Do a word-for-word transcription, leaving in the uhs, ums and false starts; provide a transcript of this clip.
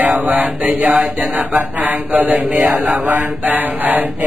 วันตยจนะปะทังก็เลยเมียละวันตังอันเท